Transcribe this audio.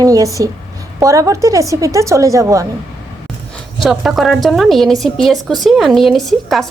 নিয়েছি। পরবর্তী রেসিপিতে চলে যাব আমি। চপটা করার জন্য নিয়ে নিছি পেঁয়াজ কুচি আর নিয়ে নিছি কাঁচা।